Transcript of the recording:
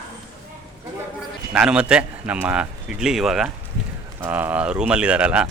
ನಾನು ಮತ್ತು ನಮ್ಮ ಇಡ್ಲಿ ಇವಾಗ ರೂಮಲ್ಲಿದ್ದಾರಲ್ಲ.